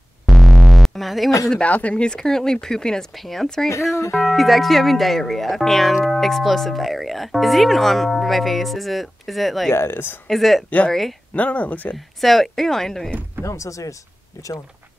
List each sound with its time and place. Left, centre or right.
0.4 s music: centre
1.5 s speech: left
4.2 s speech: centre
9.7 s speech: left
10.2 s speech: centre
11.3 s speech: left
11.9 s speech: centre
13.4 s speech: left